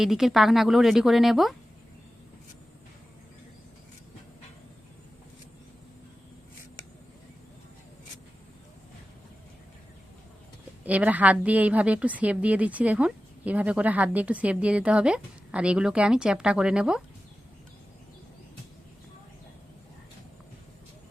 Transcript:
এদিকের পাখনাগুলো রেডি করে নেব। এবার হাত দিয়ে এইভাবে একটু শেপ দিয়ে দিচ্ছি, দেখুন এইভাবে করে হাত দিয়ে একটু শেপ দিয়ে দিতে হবে। আর এগুলোকে আমি চ্যাপটা করে নেব।